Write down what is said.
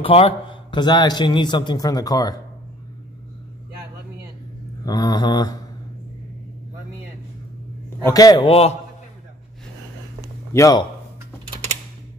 Car? Because I actually need something from the car. Yeah, let me in. Uh-huh. Let me in. Okay, well. Yo.